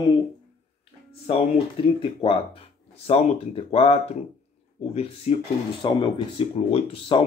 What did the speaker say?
Salmo 34. Salmo 34, o versículo do Salmo é o versículo 8. Salmo